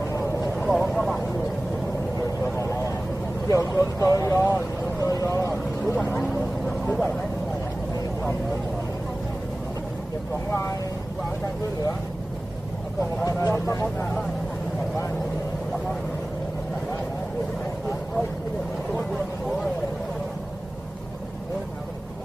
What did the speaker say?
เฉี่ยวชนกย กย รู้ไหวไหม รู้ไหวไหม เจ็บสองราย วางการช่วยเหลือ ส่งมาได้ บ้าน